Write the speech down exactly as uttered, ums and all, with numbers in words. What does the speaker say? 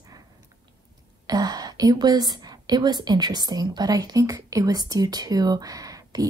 Uh, it was it was interesting, but I think it was due to the